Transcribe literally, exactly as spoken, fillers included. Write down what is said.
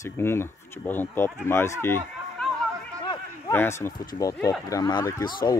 Segunda, futebolzão top demais que pensa no futebol top gramado aqui, só o